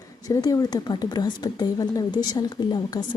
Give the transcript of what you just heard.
శనిదేవుడితో పాటు బృహస్పతి దయ వలన విదేశాలకు వెళ్ళే అవకాశం.